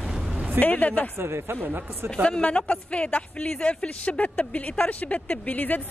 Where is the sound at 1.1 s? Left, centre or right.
Right.